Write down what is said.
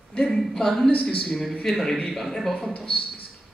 Det menneskesynet vi finner i Bibelen, er bare fantastisk.